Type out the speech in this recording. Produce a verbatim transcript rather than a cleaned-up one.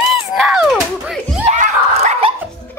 No! Yeah!